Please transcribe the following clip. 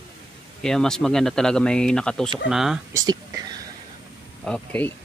Kaya mas maganda talaga may nakatusok na stick. Okay.